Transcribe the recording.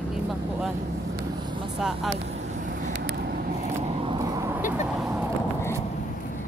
Hindi makuan, masaag.